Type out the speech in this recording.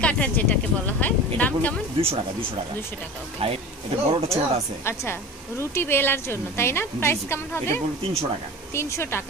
কাটার যেটাকে বলা হয়, দাম কেমন? 200 টাকা, 200 টাকা। 200 টাকা, ওকে। আর এটা বড়টা ছোটটা আছে। আচ্ছা, রুটি বেলার জন্য, তাই না? প্রাইস কেমন হবে? এটা পড়বে 300 টাকা। 300 টাকা।